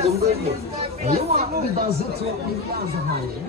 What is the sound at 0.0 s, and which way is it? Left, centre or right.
Speech, right.